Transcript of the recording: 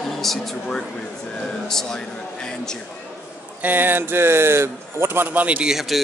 Easy to work with Zyter and Jibber. And what amount of money do you have to